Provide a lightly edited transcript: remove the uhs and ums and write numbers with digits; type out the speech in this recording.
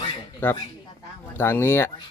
ครับ ทางนี้